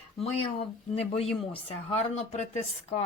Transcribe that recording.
Ми його не боїмося, гарно притискаємо.